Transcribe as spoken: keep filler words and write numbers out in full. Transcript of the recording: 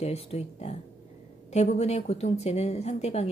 될 수도 있다. 대부분의 고통체는 상대방의